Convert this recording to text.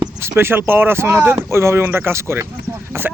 Special পাওয়ার আছে ওনাদের, ওইভাবে ওনারা কাজ করেন। আচ্ছা।